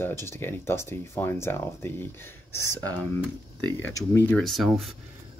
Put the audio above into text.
Just to get any dusty fines out of the actual media itself.